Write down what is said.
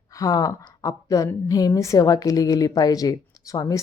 हा आपण नेहमी सेवा केली गेली पाहिजे. स्वामी.